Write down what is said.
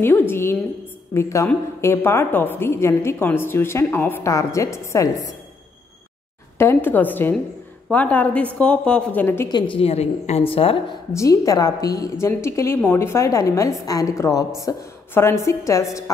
New genes become a part of the genetic constitution of target cells. 10th question. What are the scope of genetic engineering? Answer. Gene therapy, genetically modified animals and crops, forensic test,